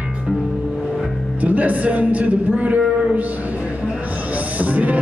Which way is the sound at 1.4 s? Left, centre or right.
Right.